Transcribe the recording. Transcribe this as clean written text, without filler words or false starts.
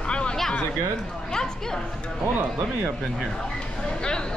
I like Yeah. Is it good? Yeah, it's good. Hold up, let me up in here.